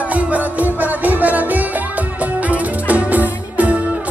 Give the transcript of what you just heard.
Ti, para ti, para ti, para ti.